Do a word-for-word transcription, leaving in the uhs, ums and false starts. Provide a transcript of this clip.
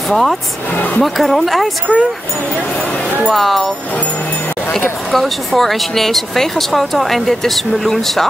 Wat? Macaron ice cream? Wauw. Ik heb gekozen voor een Chinese vegaschotel en dit is meloensap.